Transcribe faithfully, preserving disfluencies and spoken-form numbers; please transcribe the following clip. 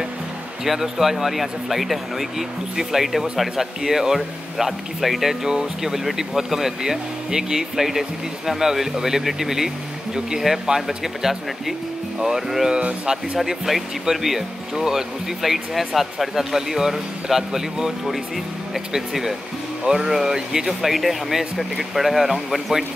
जी हाँ दोस्तों, आज हमारी यहाँ से फ़्लाइट है हनोई की। दूसरी फ़्लाइट है वो साढ़े सात की है और रात की फ़्लाइट है जो उसकी अवेलेबिलिटी बहुत कम रहती है। एक यही फ़्लाइट ऐसी थी जिसमें हमें अवेलेबिलिटी मिली जो कि है पाँच बज के पचास मिनट की, और साथ ही साथ ये फ़्लाइट चीपर भी है। जो दूसरी फ़्लाइट्स हैं सात साढ़े सात वाली और रात वाली, वो थोड़ी सी एक्सपेंसिव है। और ये जो फ़्लाइट है हमें इसका टिकट पड़ा है around one point.